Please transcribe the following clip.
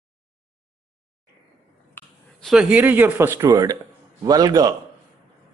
So here is your first word, vulgar.